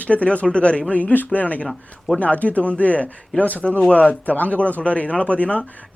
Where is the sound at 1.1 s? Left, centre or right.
Left.